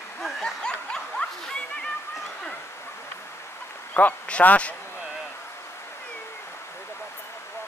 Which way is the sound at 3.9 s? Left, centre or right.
Left.